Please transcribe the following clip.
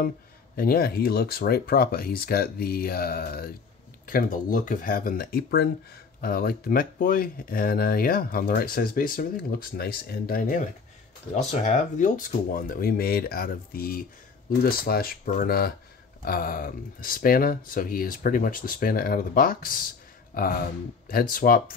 And yeah, he looks right proper. He's got the kind of the look of having the apron like the Mekboy. And yeah, on the right size base, everything looks nice and dynamic. We also have the old school one that we made out of the Luda slash Burna Spanna. So he is pretty much the Spanna out of the box. Head swap.